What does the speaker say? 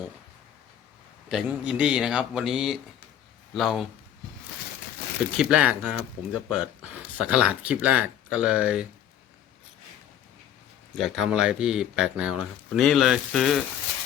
เจ๋งอินดี้นะครับ วันนี้ เรา เป็นคลิปแรกนะครับ ผมจะเปิดสักราชคลิปแรกก็เลย อยากทำอะไรที่แปลกแนวนะครับ วันนี้เลยซื้อ